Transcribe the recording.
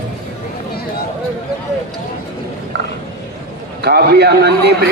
Kavya Nandi.